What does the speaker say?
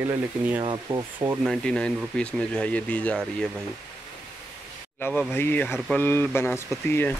है, लेकिन ये आपको 499 रुपीज़ में जो है ये दी जा रही है भाई। अलावा भाई ये हर्बल बनास्पति है।